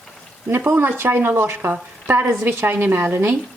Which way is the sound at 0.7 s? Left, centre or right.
Right.